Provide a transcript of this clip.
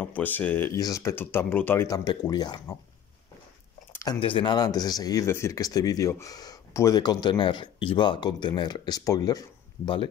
Pues, y ese aspecto tan brutal y tan peculiar, ¿no? Antes de nada, antes de seguir, decir que este vídeo puede contener y va a contener spoiler, ¿vale?